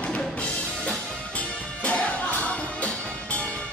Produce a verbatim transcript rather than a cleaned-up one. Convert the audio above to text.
Tell mama.